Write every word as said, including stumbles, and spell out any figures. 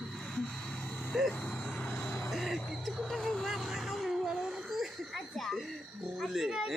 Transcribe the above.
കിച്ചുക്കുട്ടൻ പോവാണ് നമുക്ക്. അച്ഛാ. പോവില്ലേ?